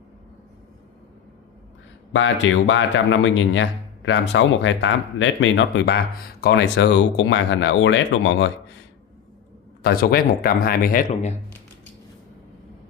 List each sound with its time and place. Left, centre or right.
2.1 s a man's voice: left
9.8 s speech: left